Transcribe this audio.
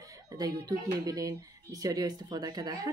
در یوتیوب می‌بینین، بسیاری استفاده کرده. هر.